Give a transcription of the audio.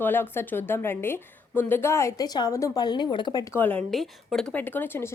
ఒకసారి చూద్దాం రండి. ముందుగా అయితే చామదుంపల్ని ఉడకపెట్టుకోవాలండి. ఉడకపెట్టుకొని చిన్న